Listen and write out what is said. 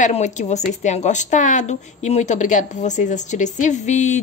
Espero muito que vocês tenham gostado e muito obrigado por vocês assistirem esse vídeo.